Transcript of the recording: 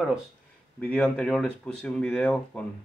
Video anterior les puse un video con